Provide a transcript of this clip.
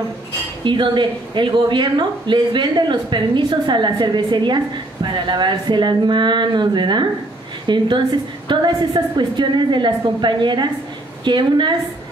Y donde el gobierno les vende los permisos a las cervecerías para lavarse las manos, ¿verdad? Entonces, todas esas cuestiones de las compañeras que unas